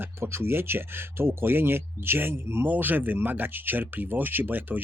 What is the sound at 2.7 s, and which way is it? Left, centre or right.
Speech, right.